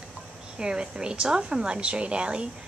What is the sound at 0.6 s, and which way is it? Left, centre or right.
A woman's voice, right.